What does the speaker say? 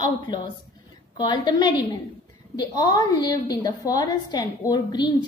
Outlaws called the Merrymen. They all lived in the forest and wore green